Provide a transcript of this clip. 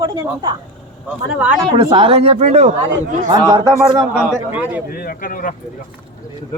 కూడా నేను ఉంటా మన వాడ. ఇప్పుడు సార్ ఏం చెప్పిండు? మనం భర్త పడదాం అంతే.